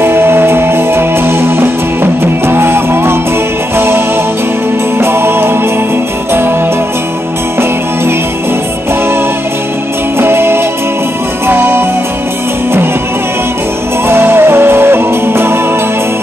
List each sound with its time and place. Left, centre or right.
0.0 s music: right
10.1 s music: right
14.0 s music: right